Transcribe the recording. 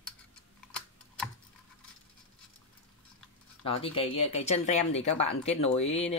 Đó thì cái chân rem thì các bạn kết nối.